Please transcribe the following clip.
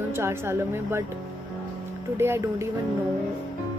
उन 4 सालों में, but today I don't even know.